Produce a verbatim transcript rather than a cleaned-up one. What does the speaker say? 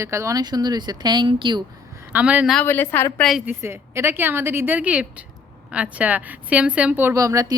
কাজ অনেক সুন্দর হয়েছে, thank you. আমার না বলে সারপ্রাইজ দিছে। এটা কি আমাদের ঈদের গিফট? আচ্ছা, সেম সেম পরবো আমরা।